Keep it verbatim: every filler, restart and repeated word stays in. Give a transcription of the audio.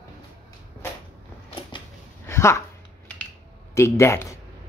Ha! Take that.